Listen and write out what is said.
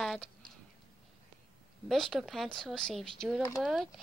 Mr. Pencil saves Doodlebird.